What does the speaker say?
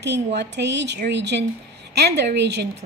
Wattage, origin, and the origin.